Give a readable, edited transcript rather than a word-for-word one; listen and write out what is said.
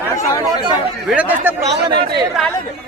Video తీస్తే problem ఏంటి?